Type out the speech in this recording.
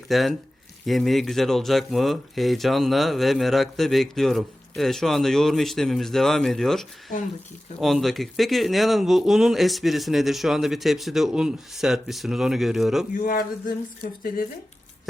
Gerçekten yemeği güzel olacak mı? Heyecanla ve merakla bekliyorum. Evet, şu anda yoğurma işlemimiz devam ediyor. 10 dakika. 10 dakika. Peki Nihan Hanım, bu unun esprisi nedir? Şu anda bir tepside un serpmişsiniz, onu görüyorum. Yuvarladığımız köfteleri.